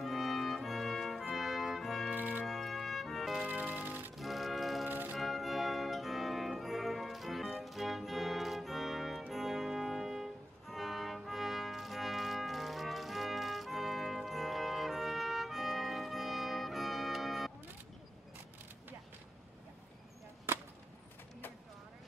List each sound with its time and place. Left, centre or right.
0.0 s brass instrument: centre
2.1 s music: right
2.4 s music: centre
3.4 s music: right
4.2 s music: centre
4.8 s music: right
5.1 s music: centre